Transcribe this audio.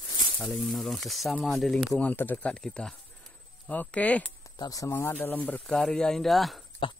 Saling menolong sesama di lingkungan terdekat kita. Oke, tetap semangat dalam berkarya indah.